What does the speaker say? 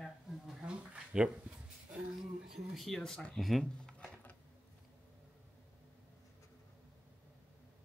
Yeah, and Yep. And can you hear the side? Mm-hmm.